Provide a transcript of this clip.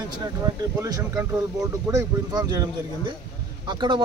Pollution control board కూడా ఇప్పుడు inform చేయడం జరిగింది. అక్కడ.